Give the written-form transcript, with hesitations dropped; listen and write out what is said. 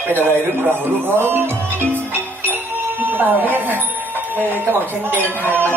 เป็นอะไรหรือเปล่าลูกครับ เปล่าเนี่ยค่ะ กระหม่อมฉันเดินทางมา